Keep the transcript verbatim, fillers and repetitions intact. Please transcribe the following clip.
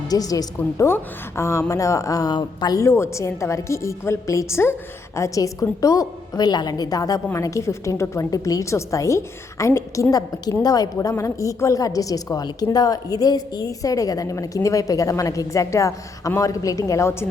Adjust చేసుకుంటూ మన పళ్ళు వచ్చేంత వరకు ఈక్వల్ ప్లీట్స్ చేసుకుంటూ వెళ్ళాలండి. దాదాపు మనకి fifteen to twenty pleats వస్తాయి. అండ్ కింద కింద వైపు కూడా మనం ఈక్వల్గా అడ్జస్ట్ చేసుకోవాలి. కింద ఇదే ఈ సైడే కదండి, మన కింది వైపే కదా మనకి ఎగ్జాక్ట్గా అమ్మవారికి ప్లేటింగ్ ఎలా వచ్చింది.